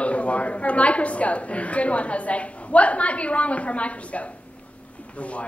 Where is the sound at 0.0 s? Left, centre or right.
Left.